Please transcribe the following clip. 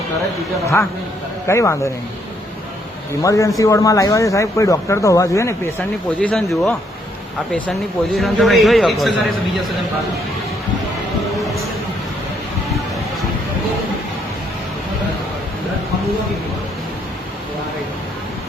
હા, કંઈ વાંધો નહીં. ઇમરજન્સી વોર્ડમાં લાવ્યા છે સાહેબ, કોઈ ડૉક્ટર તો હોવા જોઈએ ને. પેશન્ટની પોઝિશન જુઓ, આ પેશન્ટની પોઝિશન તમે જોઈ શકો છો. બીજા સગન.